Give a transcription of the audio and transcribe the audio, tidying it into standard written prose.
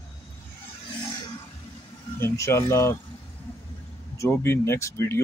इंशाअल्लाह जो भी नेक्स्ट वीडियो।